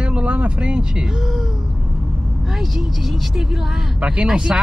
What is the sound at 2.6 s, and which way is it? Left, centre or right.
Speech, centre.